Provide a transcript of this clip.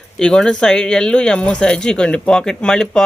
ఇగోండి, size L, M size. ఇగోండి, pocket మళ్ళీ.